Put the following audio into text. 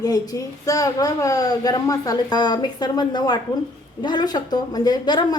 घ्यायची. सगळं गरम मसाले मिक्सरमधनं वाटून घालू शकतो, म्हणजे गरम.